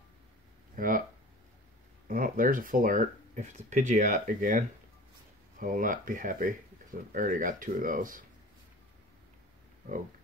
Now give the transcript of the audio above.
Well, there's a full art. If it's a Pidgeot again, I will not be happy, because I've already got two of those. Oh.